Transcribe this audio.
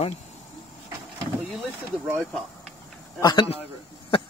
Well, you lifted the rope up and I run over it.